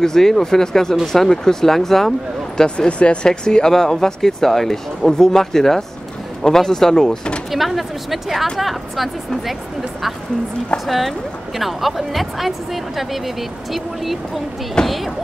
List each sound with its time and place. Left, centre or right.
0.0 s speech: centre
2.9 s speech: left
3.3 s speech: centre
7.5 s a woman's voice: centre
10.9 s a woman's voice: centre